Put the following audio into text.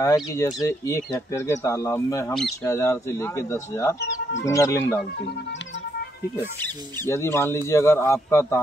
है कि जैसे 1 हेक्टेयर के तालाब में हम 6000 से लेके 10,000 फिंगरलिंग डालते हैं, ठीक है। यदि मान लीजिए अगर आपका